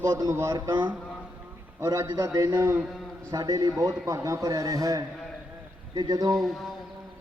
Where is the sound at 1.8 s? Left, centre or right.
Right.